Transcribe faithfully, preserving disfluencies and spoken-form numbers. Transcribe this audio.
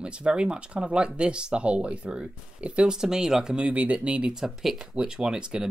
It's very much kind of like this the whole way through. It feels to me like a movie that needed to pick which one it's gonna